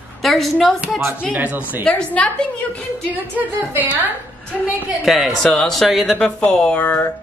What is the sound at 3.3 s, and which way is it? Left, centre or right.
Speech, right.